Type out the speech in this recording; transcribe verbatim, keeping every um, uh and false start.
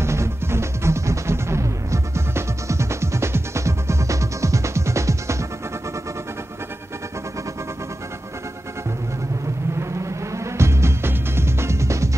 (no speech)